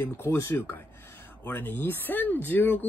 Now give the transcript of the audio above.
講習会。俺ね、2016